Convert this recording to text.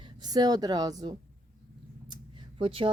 Все одразу. Почала.